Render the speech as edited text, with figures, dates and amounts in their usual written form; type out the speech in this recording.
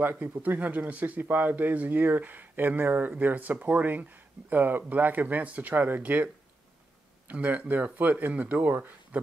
Black people 365 days a year, and they're supporting black events to try to get their foot in the door.